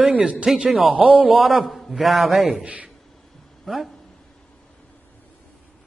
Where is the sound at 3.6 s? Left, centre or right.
Centre.